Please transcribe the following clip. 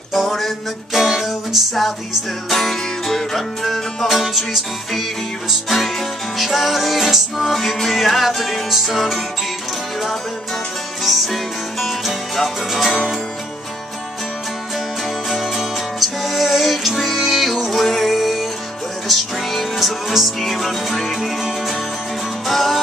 Born in the ghetto in southeast LA, where under the palm trees graffiti was sprayed, shrouded in smog in the afternoon sun, we could hear our grandmother singing, rock along. Take me away where the streams of whiskey run freely.